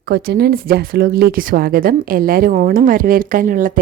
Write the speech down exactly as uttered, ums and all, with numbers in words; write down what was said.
കൊച്ചണ്ണൻസ് jazz വ്ലോഗിലേക്ക് സ്വാഗതം. എല്ലാവരും ഓണം വരവേൽക്കാനുള്ള.